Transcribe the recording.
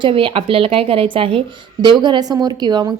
वेळी आपल्याला काय करायचं आहे, देवघरासमोर किंवा मग.